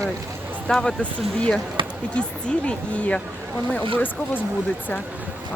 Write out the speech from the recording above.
Ставити собі якісь цілі, і вони обов'язково збудуться.